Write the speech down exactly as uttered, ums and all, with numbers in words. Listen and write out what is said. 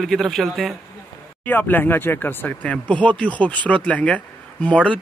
की तरफ चलते हैं। ये आप लहंगा चेक कर सकते हैं, बहुत ही खूबसूरत लहंगा है, मॉडल।